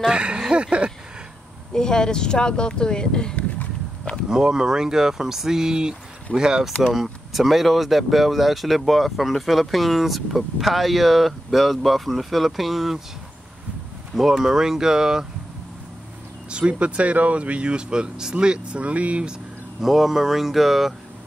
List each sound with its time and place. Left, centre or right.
0.0 s speech: centre
0.5 s a sound: right
1.7 s speech: centre
4.0 s a sound: centre
4.3 s speech: centre
6.9 s speech: centre
14.1 s speech: centre
16.4 s speech: right
19.8 s speech: centre